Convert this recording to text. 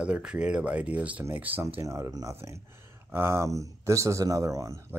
Other creative ideas to make something out of nothing. This is another one.